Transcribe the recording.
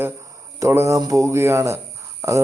തുടങ്ങാൻ പോവുകയാണ്. അത്.